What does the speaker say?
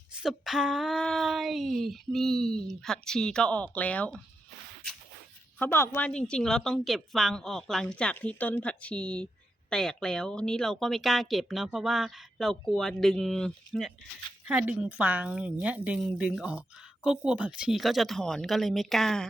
สะพายนี่ผักชีก็ออกแล้ว เขาบอกว่าจริงๆเราต้องเก็บฟางออกหลังจากที่ต้นผักชีแตกแล้ว นี่เราก็ไม่กล้าเก็บนะ เพราะว่าเรากลัวดึงเนี่ย ถ้าดึงฟางอย่างเงี้ย ดึงออก ก็กลัวผักชีก็จะถอนก็เลยไม่กล้า